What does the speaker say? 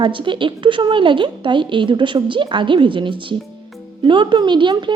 ভাজতে একটু সময় লাগে, তাই এই দুটো সবজি আগে ভেজে নিচ্ছি। Low to medium.